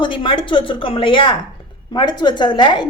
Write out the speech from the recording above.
பகுதி மடித்து வச்சுருக்கோம் இல்லையா, மடித்து வச்சதில்.